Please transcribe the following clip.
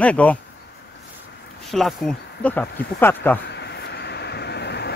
Szlaku do chatki Puchatka.